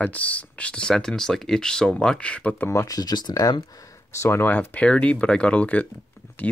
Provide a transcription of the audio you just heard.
It's just a sentence like itch so much, but the much is just an M. So I know I have parity, but I gotta look at B.